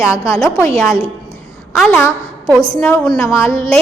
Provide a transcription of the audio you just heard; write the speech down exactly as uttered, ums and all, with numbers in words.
జాగాలో పోయాలి. అలా పోసిన ఉన్న వాళ్ళే.